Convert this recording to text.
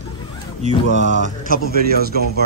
You couple videos going viral.